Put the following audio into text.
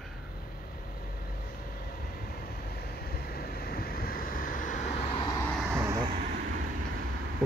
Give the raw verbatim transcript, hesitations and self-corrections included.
Voilà.